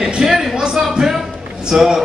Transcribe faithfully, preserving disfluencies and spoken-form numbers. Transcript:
Kenny, what's up, pimp? So.